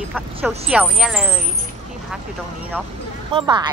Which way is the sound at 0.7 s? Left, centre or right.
Centre.